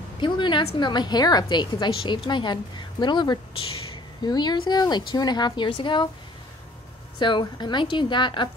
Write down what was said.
People have been asking about my hair update because I shaved my head a little over 2 years ago, like 2.5 years ago. So I might do that.